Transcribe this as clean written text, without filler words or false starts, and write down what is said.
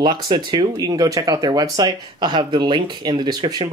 Luxatu. You can go check out their website. I'll have the link in the description